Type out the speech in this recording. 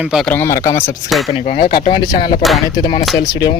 பார்க்குறவங்க மறக்காமல் சப்ஸ்கிரைப் பண்ணிக்கோங்க. கட்டவண்டி சேனலில் போகிற அனைத்து விதமான சேல்ஸ் வீடியோவும்.